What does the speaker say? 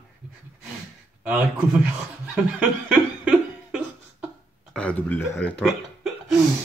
Haricots verts. أعوذ بالله، allez toi.